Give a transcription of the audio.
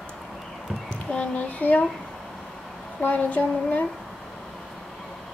Gerne hier. Kleine Jump.